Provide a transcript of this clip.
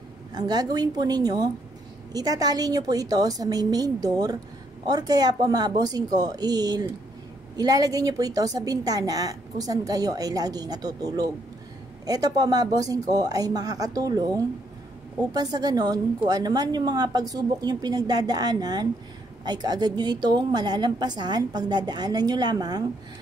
Ang gagawin po ninyo, itatali nyo po ito sa may main door or kaya po mga bossing ko, ilalagay nyo po ito sa bintana kung saan kayo ay laging natutulog. Ito po mga bossing ko ay makakatulong upang sa ganon, kung ano man yung mga pagsubok nyong pinagdadaanan, ay kaagad nyo itong malalampasan, pagdadaanan nyo lamang.